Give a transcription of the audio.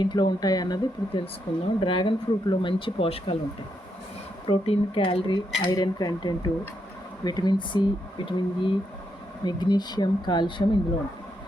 దీంట్లో ఉంటాయి అన్నది ఇప్పుడు తెలుసుకుందాం. డ్రాగన్ ఫ్రూట్లో మంచి పోషకాలు ఉంటాయి. Protein, calorie, iron content, vitamin C, vitamin E, magnesium, calcium ఇందులో ఉంటాయి.